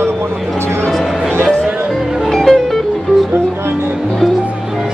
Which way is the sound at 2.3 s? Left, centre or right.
Centre.